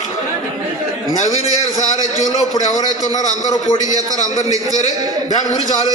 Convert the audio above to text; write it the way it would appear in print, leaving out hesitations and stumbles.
నవీన్ గారి సారథ్యంలో ఇప్పుడు ఎవరైతే ఉన్నారో అందరూ పోటీ చేస్తారు, అందరు నెగ్గుతారు. దాని గురించి.